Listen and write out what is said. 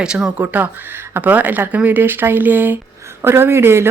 കഴിച്ചു നോക്കൂ കേട്ടോ. അപ്പോൾ എല്ലാവർക്കും വീഡിയോ ഇഷ്ടമായില്ലേ? ഓരോ വീഡിയോയിലും.